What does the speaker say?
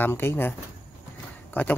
5 kg nữa. Có chống.